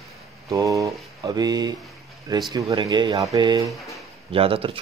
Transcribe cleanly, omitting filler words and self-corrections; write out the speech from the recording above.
तो अभी रेस्क्यू करेंगे। यहाँ पे ज़्यादातर।